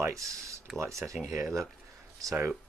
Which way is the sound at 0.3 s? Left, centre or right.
Right.